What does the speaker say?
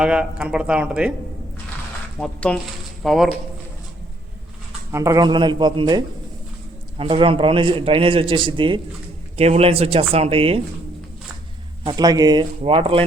బాగా కనపడతా ఉంటుంది. మొత్తం పవర్ అండర్ గ్రౌండ్లోనే వెళ్ళిపోతుంది. Under ground drainage వచ్చేసిద్ది, cable lines వచ్చేస్తూ ఉంటాయి. అట్లాగే వాటర్ లైన్.